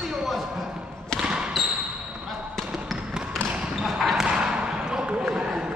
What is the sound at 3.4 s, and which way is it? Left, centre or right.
Basketball bounce, centre.